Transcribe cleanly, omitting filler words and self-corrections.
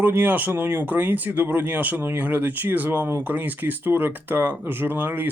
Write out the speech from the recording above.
Доброго дня, шановні українці, доброго дня, шановні глядачі. З вами український історик та журналіст.